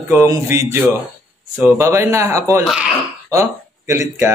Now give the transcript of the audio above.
Kong video. So, bye-bye na, Apple. Oh, galit ka.